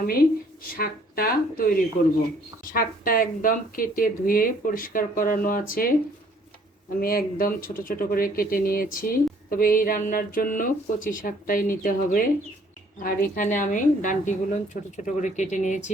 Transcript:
আমি শাকটা তৈরি করব। শাকটা একদম কেটে ধুয়ে পরিষ্কার করানো আছে। আমি একদম ছোট ছোট করে কেটে নিয়েছি। তবে এই রান্নার জন্য কচি শাকটাই নিতে হবে। আর এখানে আমি ডান্টিগুলো ছোট ছোট করে কেটে নিয়েছি।